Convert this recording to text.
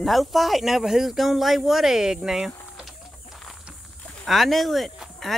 No fighting over who's gonna lay what egg now. I knew it. I